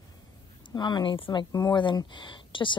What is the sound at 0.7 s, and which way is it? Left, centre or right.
Speech, centre.